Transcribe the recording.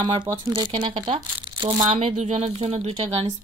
আমার পছন্দের কেনাকাটা। তো মা মেয়ে দুজনের জন্য দুইটা গার্নিশ।